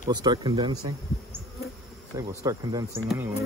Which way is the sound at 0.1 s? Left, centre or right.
Centre.